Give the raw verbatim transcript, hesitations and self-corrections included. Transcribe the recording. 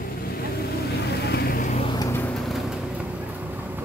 (no speech)